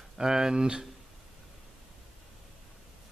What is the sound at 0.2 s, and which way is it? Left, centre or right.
Speech, centre.